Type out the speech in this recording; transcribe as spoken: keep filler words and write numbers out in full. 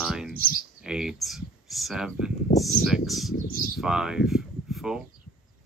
Nine, eight, seven, six, five, four.